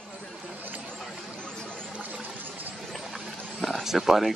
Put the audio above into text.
Da, se pare.